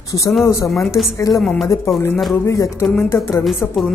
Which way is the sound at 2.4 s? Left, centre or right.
Left.